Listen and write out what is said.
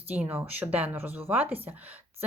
Постійно щоденно розвиватися, це.